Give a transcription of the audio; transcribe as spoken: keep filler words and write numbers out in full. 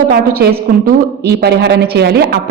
పాటు చేసుకుంటూ ఈ పరిహారాన్ని చేయాలి.